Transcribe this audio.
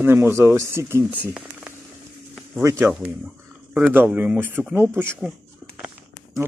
Тягнемо за ось ці кінці. Витягуємо. Придавлюємо ось цю кнопочку.